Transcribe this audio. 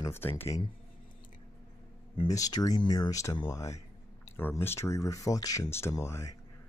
Of thinking, mystery mirror stimuli or mystery reflection stimuli.